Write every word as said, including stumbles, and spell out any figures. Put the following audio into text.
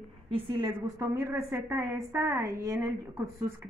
Y si les gustó mi receta esta, ahí en el suscríbanse.